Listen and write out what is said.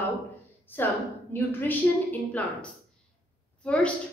Some nutrition in plants. First,